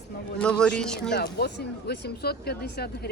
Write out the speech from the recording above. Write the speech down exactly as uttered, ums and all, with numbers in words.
Новорічні. Да, вісім- вісімсот п'ятдесят.